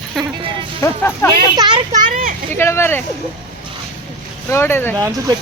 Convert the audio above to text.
ಈ ಕಡೆ ಬರ್ರಿ, ರೋಡ್ ಇದೆ.